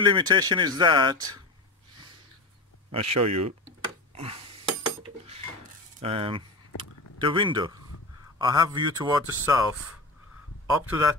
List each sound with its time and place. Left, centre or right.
0.0 s speech: centre
2.9 s speech: centre
3.2 s speech: right
3.6 s a sound: centre
5.9 s a sound: centre
8.4 s speech: centre